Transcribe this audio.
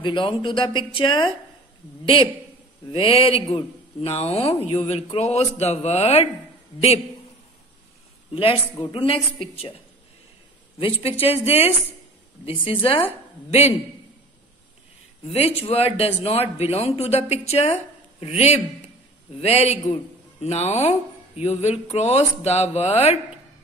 Belong to the picture? Dip. Very good. Now you will cross the word dip. Let's go to next picture. Which picture is this? This is a bin. Which word does not belong to the picture? Rib. Very good. Now you will cross the word.